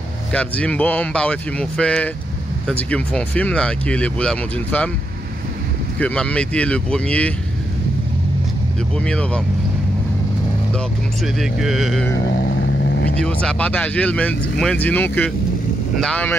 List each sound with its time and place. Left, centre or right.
0.3 s speech: centre
5.9 s speech: centre
8.9 s speech: centre
11.3 s speech: centre
12.1 s vehicle: left
13.1 s speech: centre